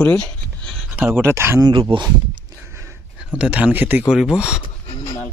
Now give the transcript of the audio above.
আৰু গোটেই ধান ৰুব, গোটেই ধান খেতি কৰিব।